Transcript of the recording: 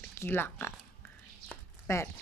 กี่หลักอะ8